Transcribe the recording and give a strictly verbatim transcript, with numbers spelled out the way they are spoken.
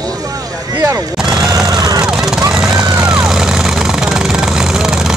He had a.